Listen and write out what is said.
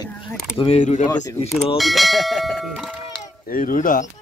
তুমি এই রুইটা ইসে ধরো, এই রুইটা।